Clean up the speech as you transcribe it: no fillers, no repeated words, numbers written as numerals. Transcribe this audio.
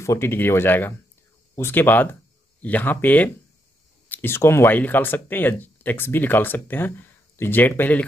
40 degree हो जाएगा। उसके बाद यहाँ पे इसको हम y निकाल सकते हैं या x भी निकाल सकते हैं। तो z पहले।